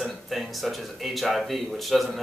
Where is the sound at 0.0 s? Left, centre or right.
Centre.